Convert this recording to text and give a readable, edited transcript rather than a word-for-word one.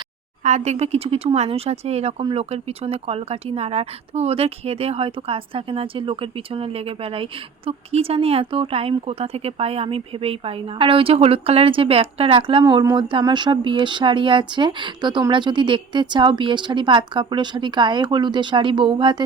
আর দেখবে কিছু কিছু মানুষ আছে এরকম লোকের পিছনে কলকাঠি নাড়ার, তো ওদের খেয়ে দেয়ে হয়তো কাজ থাকে না যে লোকের পিছনে লেগে বেড়ায়। তো কী জানি এত টাইম কোথা থেকে পাই, আমি ভেবেই পাই না। আর ওই যে হলুদ কালারের যে ব্যাগটা রাখলাম, ওর মধ্যে আমার সব বিয়ের শাড়ি আছে। তো তোমরা যদি দেখতে চাও বিয়ের শাড়ি, ভাত কাপড়ের শাড়ি, গায়ে হলুদের শাড়ি, বউ ভাতের।